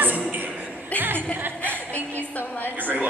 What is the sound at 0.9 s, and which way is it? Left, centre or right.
Music, right.